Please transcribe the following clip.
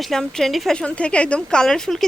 আসলাম trendy fashion থেকে, একদম colourful.